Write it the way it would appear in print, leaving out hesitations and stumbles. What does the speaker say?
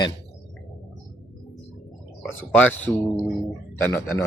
Pasu-pasu, tanah-tanah.